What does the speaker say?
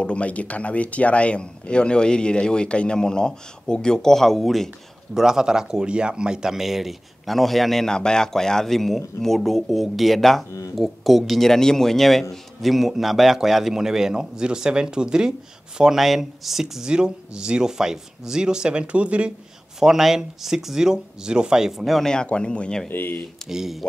Maũndũ maingĩ kana wĩ TRM, ĩyo nĩyo area ĩrĩa yũĩkaine mũno. Ũngĩũka o hau rĩ, ndũrabatara kũria maita merĩ. Na no heane namba yakwa ya thimũ mũndũ ũngĩenda kũnginyĩra niĩ mwenyewe. Thimũ, namba yakwa ya thimũ nĩ ĩno: 0723 496005, 0723 496005. Nĩyo nĩ yakwa ni mwenyewe. Ĩĩ.